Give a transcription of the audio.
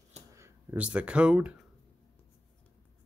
Here's the code.